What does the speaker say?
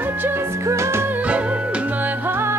Just crying, my heart.